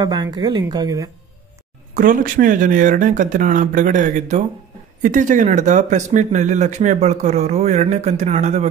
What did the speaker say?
ಬ್ಯಾಂಕ್ಗೆ ಲಿಂಕ್ ಆಗಿದೆ. ಗೃಹಲಕ್ಷ್ಮಿ ಯೋಜನೆಯ ಎರಡನೇ ಕಂತಿನ ಹಣ ಬಿಡುಗಡೆಯಾಗಿದ್ದು, ಇತ್ತೀಚೆಗೆ ನಡೆದ ಪ್ರೆಸ್ ಮೀಟ್ನಲ್ಲಿ ಲಕ್ಷ್ಮೀ ಹೆಬ್ಬಾಳ್ಕರ್ ಅವರು ಎರಡನೇ ಕಂತಿನ ಹಣದ ಬಗ್ಗೆ.